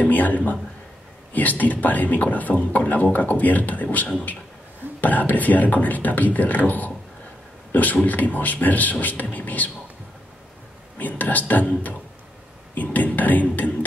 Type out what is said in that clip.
Mi alma y extirparé mi corazón con la boca cubierta de gusanos para apreciar con el tapiz del rojo los últimos versos de mí mismo. Mientras tanto, intentaré entender.